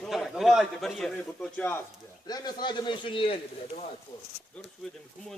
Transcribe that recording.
Давайте, пацани, бо то час, бля. Прямо с радио мы еще не ели, блядь, давай, скоро. Дорс видимо, кому.